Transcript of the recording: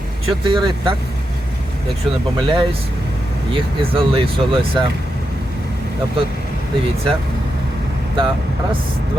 Чотири, так, якщо не помиляюсь, їх і залишилося. Тобто, дивіться, та раз, два.